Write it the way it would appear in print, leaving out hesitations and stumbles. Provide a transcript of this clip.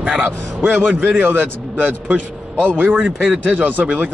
That up. We had one video that's pushed. Oh, we weren't even paying attention. All of a sudden we looked.